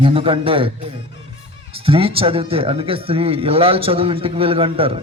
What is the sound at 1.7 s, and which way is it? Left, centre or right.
A man's voice, right.